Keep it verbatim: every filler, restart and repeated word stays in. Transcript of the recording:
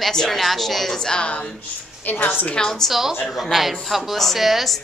Esther Nash's um, in-house counsel and publicist.